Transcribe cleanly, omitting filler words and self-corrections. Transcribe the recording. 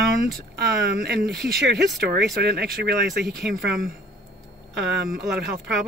And he shared his story, so I didn't actually realize that he came from a lot of health problems.